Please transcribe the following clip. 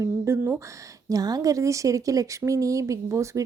മിണ്ടുന്നു. ഞാൻ കരുതി ശരിക്കും ലക്ഷ്മി നീ ബിഗ് ബോസ്.